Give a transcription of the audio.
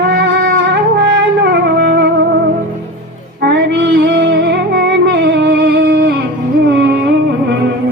நானோ அறியேனே.